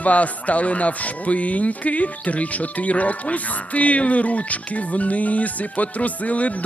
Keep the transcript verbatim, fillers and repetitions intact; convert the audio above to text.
Два стали навшпиньки, три-чотири опустили ручки вниз і потрусили.